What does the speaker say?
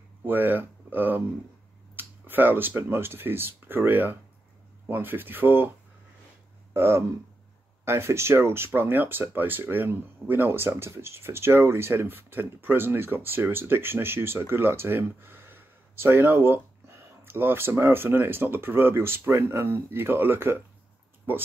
Where Fowler spent most of his career, 154. And Fitzgerald sprung the upset, basically, and we know what's happened to Fitzgerald. He's heading to prison. He's got serious addiction issues, so good luck to him. So you know what? Life's a marathon, isn't it? It's not the proverbial sprint, and you got to look at what's